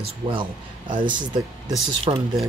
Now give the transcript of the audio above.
As well. This is from the